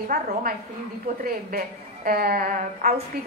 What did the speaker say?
A Roma e quindi potrebbe auspicare.